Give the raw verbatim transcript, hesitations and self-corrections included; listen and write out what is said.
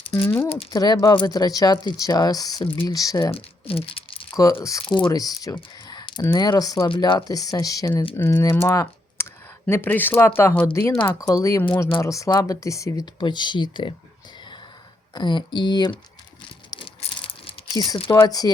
Ну, треба витрачати час більше м, ко- з користю, не розслаблятися, ще не, нема, не прийшла та година, коли можна розслабитися і відпочити. Е, І ті ситуації,